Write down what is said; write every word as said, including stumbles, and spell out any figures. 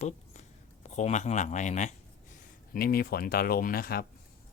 ปุ๊บ โค้งมาข้างหลังแล้วเห็นไหม อันนี้มีผลต่อลมนะครับ